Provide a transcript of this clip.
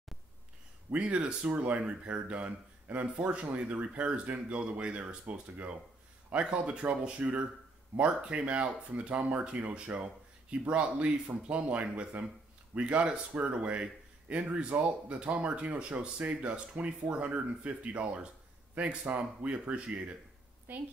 We needed a sewer line repair done, and unfortunately the repairs didn't go the way they were supposed to go. I called the troubleshooter. Mark came out from the Tom Martino Show. He brought Lee from Plumbline with him. We got it squared away. End result, the Tom Martino Show saved us $2,450. Thanks, Tom. We appreciate it. Thank